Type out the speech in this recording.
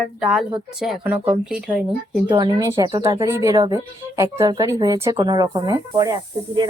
ডাল হচ্ছে, এখনো কমপ্লিট হয়নি, কিন্তু অনিমেষ এত তাড়াতাড়ি বেরোবে, এক তরকারি হয়েছে কোনো রকমে। পরে আস্তে ধীরে।